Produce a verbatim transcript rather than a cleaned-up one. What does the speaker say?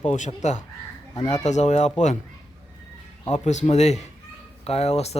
पाहू शकता. आणि आता जाऊया आपण ऑफिसमध्ये, काय अवस्था.